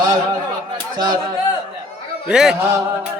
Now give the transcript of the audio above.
8, 7, 6.